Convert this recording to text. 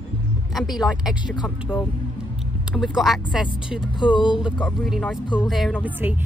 And be like extra comfortable. And we've got access to the pool. They've got a really nice pool here, and obviously